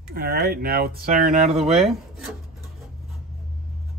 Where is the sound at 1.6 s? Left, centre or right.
Centre.